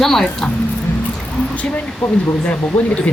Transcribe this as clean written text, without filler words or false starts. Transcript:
진짜 맛있다. 최면요법인지 모르겠는데 먹으니까 좀.